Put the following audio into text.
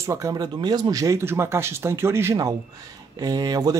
Sua câmera do mesmo jeito de uma caixa estanque original. Eu vou